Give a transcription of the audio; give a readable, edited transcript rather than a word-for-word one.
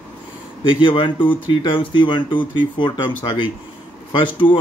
देखिए 1 2 3 टर्म्स थी, 1 2 3 4 टर्म्स आ गई। First to.